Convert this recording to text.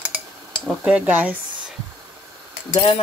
Okay guys, then.